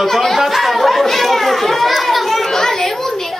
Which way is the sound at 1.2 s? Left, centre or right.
Centre.